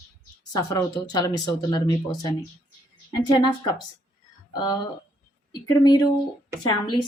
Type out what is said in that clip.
Suffer అవుతూ చాలా miss అవుతున్నారు మీ పర్సన్ని. And 10 of cups, ఇక్కడ మీరు ఫ్యామిలీ.